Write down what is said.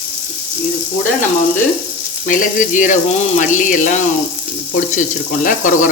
இது கூட நம்ம வந்து மிளகு, ஜீரகம், மல்லி எல்லாம் பொடிச்சு வச்சுருக்கோம்ல, கொர.